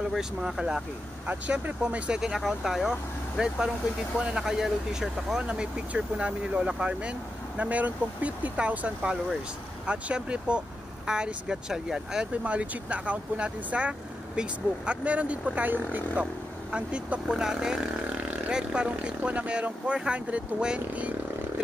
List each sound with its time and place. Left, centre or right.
0.2 s speech: centre
1.5 s speech: right
2.1 s speech: centre
4.2 s speech: right
4.5 s speech: centre
5.4 s speech: right
12.4 s speech: right
15.5 s speech: right
16.7 s speech: right
17.4 s speech: centre